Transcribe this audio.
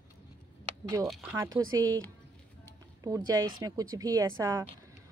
जो हाथों से ही टूट जाए, इसमें कुछ भी ऐसा।